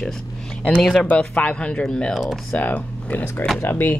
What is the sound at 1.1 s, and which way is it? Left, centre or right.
Speech, centre.